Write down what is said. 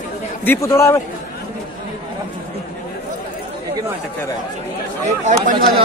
दीपू थोड़ा है। चक्कर है।